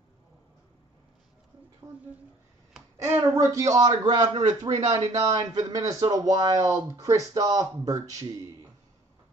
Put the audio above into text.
And a rookie autograph number 399 for the Minnesota Wild, Christoph Bertschy.